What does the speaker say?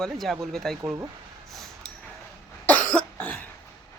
বলে, যা বলবে তাই করব।